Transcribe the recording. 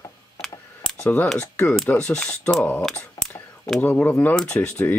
So that's good, that's a start. Although what I've noticed